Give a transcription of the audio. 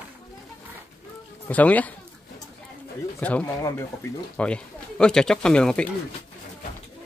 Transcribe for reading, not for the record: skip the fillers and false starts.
Ke saung ya? Ke saung? Mau ngambil kopi dulu. Oh ya. Oh, cocok sambil ngopi.